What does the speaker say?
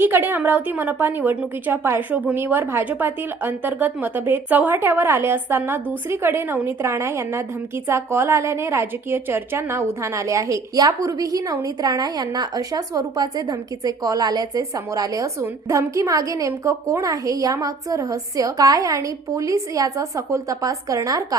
एकीकडे अमरावती मनपा निवडणुकीच्या पार्श्वभूमीवर भाजपातील अंतर्गत मतभेद चव्हाट्यावर आले असताना दुसरीकडे नवनीत राणा यांना धमकीचा कॉल आल्याने राजकीय चर्चांना उधाण आले आहे. यापूर्वीही नवनीत राणा यांना अशा स्वरूपाचे धमकीचे कॉल आल्याचे समोर आले असून धमकी मागे नेमकं कोण आहे, यामागचं रहस्य काय आणि पोलीस याचा सखोल तपास करणार का?